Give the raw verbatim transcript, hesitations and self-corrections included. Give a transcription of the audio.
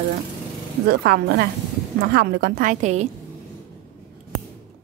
Dự phòng nữa này, nó hỏng thì còn thay thế.